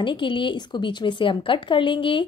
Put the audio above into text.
के लिए इसको बीच में से हम कट कर लेंगे।